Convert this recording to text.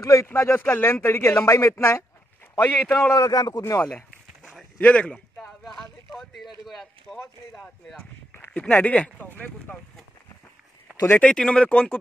लो इतना जो इसका लेंथ है, ठीक है, लंबाई में इतना है, और ये इतना बड़ा लड़का यहाँ पे कूदने वाला है, ये देख लो इतना है, ठीक है। तो देखते ही तीनों में से कौन कूद।